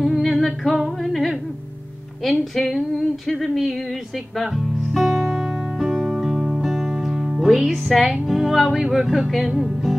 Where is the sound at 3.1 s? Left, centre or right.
Centre.